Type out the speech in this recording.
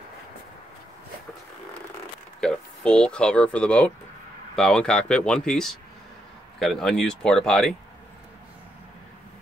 Got a full cover for the boat, bow and cockpit, one piece. Got an unused porta potty.